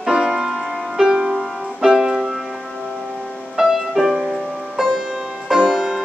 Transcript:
(no speech)